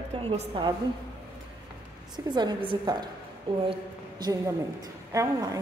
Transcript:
Que tenham gostado. Se quiserem visitar, o agendamento é online.